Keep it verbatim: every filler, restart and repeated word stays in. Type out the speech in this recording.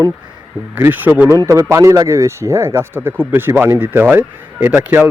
গ্রীষ্ম বলুন, তবে পানি লাগে বেশি। হ্যাঁ, গাছটাতে খুব বেশি পানি দিতে হয়, এটা খেয়াল।